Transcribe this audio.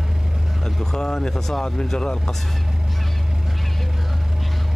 الدخان يتصاعد من جراء القصف.